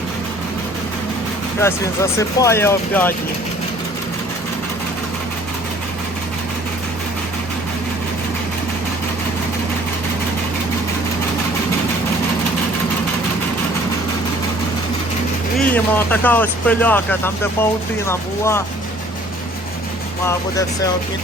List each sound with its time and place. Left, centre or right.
1.5 s speech: centre
15.5 s speech: centre
20.2 s speech: centre